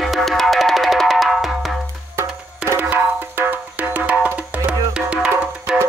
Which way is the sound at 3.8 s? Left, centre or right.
Right.